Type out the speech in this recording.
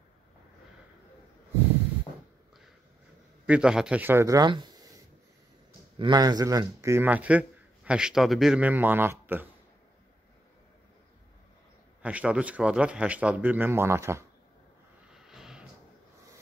Bir daha təkrar edirəm. Mənzilin qiyməti 81 min manatdır. 83 kvadrat 81 min manata.